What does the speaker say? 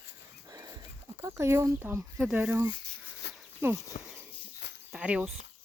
А какає он там, за деревом. Ну, Таріус.